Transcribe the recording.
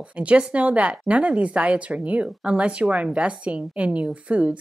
And just know that none of these diets are new unless you are investing in new foods.